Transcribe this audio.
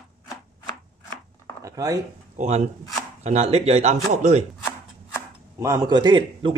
ตะไคร้ก็หั่นขนาดเล็กใหญ่ตามชอบเลย มามะเขือเทศลูก